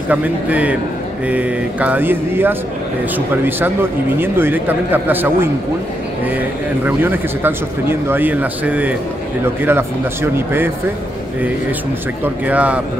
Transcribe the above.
Prácticamente cada 10 días supervisando y viniendo directamente a Plaza Huincul, en reuniones que se están sosteniendo ahí en la sede de lo que era la Fundación YPF. Es un sector que ha